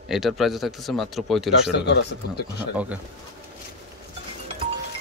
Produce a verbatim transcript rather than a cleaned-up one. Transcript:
এটার প্রাইস থাকতেছে মাত্র পঁয়ত্রিশশো টাকা। ওকে।